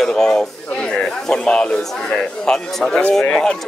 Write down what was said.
Drauf. Nee. Von Marlies. Nee. Hand oben, Hand.